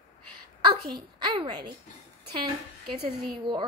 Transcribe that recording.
Okay, I'm ready. 10, get to the war.